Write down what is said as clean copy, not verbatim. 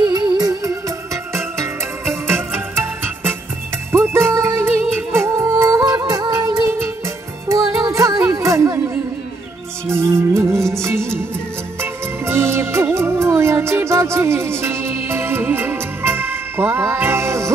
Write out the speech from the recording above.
不得已，不得已，我俩才分离。请你记，你不要自暴自弃，怪。